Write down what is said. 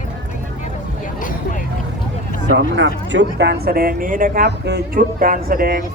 สำหรับชุดการแสดงนี้นะครับ คือชุดการแสดง